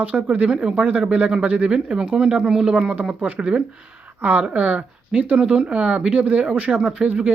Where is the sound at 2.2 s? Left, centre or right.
Right.